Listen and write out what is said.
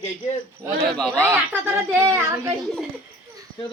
ওরে বাবা। একটা তারা দে আর।